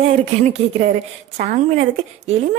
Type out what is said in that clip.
இருக்குன்னு கேட்குறாரு. சாங்மின் அதுக்கு எலிமெண்ட்.